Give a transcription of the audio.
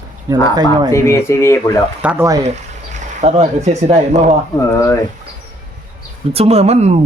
เนี่ยละไข่ย่อย ซีวีซีวีพุ่นแล้ว ตัดอ้อย ตัดอ้อยก็เสียสิได้เนาะพ่อ เอ้ย ซุมื้อมัน